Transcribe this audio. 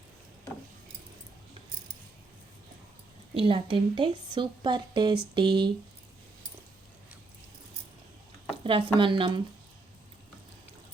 ఇలా తింటే super tasty రసమన్నం.